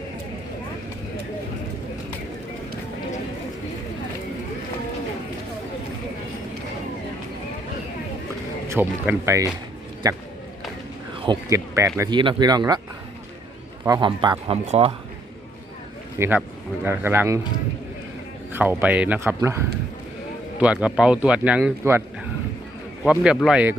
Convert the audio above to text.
ชมกันไปจาก6 7 8 นาทีเนาะพี่น้องละ พอหอมปากหอมคอ นี่ครับกำลัง เข้าไปนะครับเนาะ ตรวจกระเป๋าตรวจหยังตรวจ ความเรียบร้อย